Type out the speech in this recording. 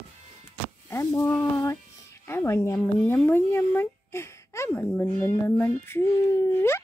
Amon. Amon, amon, amon, amon. Amon, mon, mon, mon, mon.